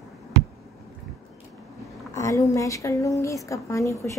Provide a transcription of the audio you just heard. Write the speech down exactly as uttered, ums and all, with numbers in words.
आलू मैश कर लूँगी, इसका पानी खुश्क।